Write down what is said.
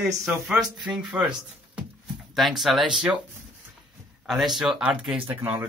So first thing first, thanks Alessio. Alessio Hardcase Technology.